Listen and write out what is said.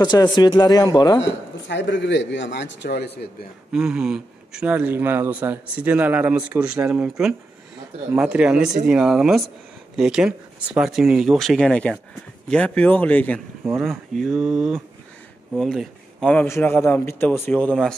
Boshqacha цвет lari ham bor, a? Bu Cyber Grey, bu ham ancha chiroyli цвет bu ham. Tushunarli, mana do'stlar, сиденья larimiz ko'rishlari mumkin. Материальный сиденья larimiz, lekin спортивный ga o'xshagan ekan. Gap yo'q lekin. Bor, yu bo'ldi. Ammo shunaqadan bitta bo'lsa yo'q emas.